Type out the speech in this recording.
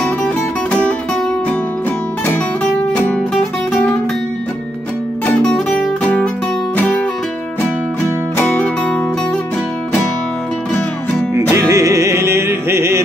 Dirilirdi.